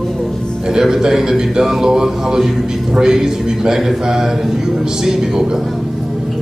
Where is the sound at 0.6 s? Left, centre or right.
Centre.